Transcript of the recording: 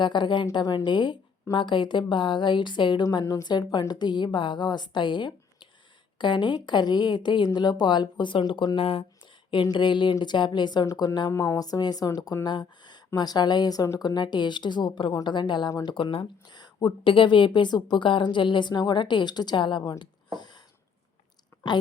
కాకరకాయ అంటామండి. మాకైతే బాగా ఇటు సైడు మన్నం సైడ్ పండుతాయి, బాగా వస్తాయి. కానీ కర్రీ అయితే ఇందులో పాలు పోసి వండుకున్న, ఎండ్రేలు ఎండు చేపలు వేసి వండుకున్న, మాంసం వేసి వండుకున్న, మసాలా వేసి వండుకున్న టేస్ట్ సూపర్గా ఉంటుందండి. ఎలా వండుకున్నా ఉట్టిగా వేపేసి ఉప్పు కారం చల్లేసినా కూడా టేస్ట్ చాలా బాగుంటుంది.